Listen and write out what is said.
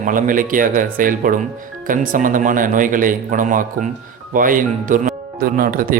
மலமிளக்கியாக செயல்படும். கண் சம்பந்தமான நோய்களை குணமாக்கும். வாயின் துர்நாற்றத்தை.